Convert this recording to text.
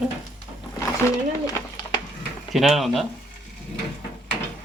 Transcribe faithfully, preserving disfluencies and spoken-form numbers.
చిన్నగా. తినాలని ఉందా?